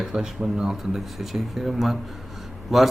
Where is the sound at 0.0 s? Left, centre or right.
Centre.